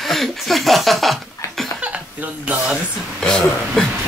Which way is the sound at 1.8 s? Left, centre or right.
Centre.